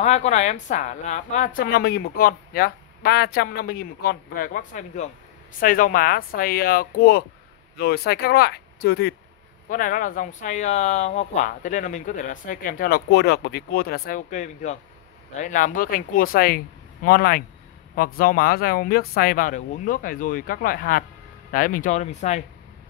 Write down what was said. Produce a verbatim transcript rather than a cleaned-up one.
Hai con này em xả là ba trăm năm mươi nghìn một con nhá, ba trăm năm mươi nghìn một con. Về các bác xay bình thường, xay rau má, xay uh, cua, rồi xay các loại trừ thịt. Con này nó là dòng xay uh, hoa quả, thế nên là mình có thể là xay kèm theo là cua được, bởi vì cua thì là xay ok bình thường. Đấy, làm bữa canh cua xay ngon lành, hoặc rau má rau miếc xay vào để uống nước này, rồi các loại hạt. Đấy, mình cho đây mình xay.